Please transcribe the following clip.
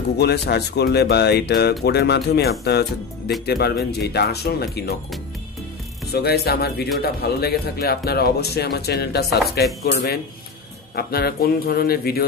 গুগলে সার্চ করলে বা এটা কোডের মাধ্যমে আপনারা দেখতে পারবেন যে এটা আসল নাকি নকল। সো গাইস, আমার ভিডিওটা ভালো লেগে থাকলে আপনারা অবশ্যই আমার চ্যানেলটা সাবস্ক্রাইব করবেন। আপনারা কোন ধরনের ভিডিও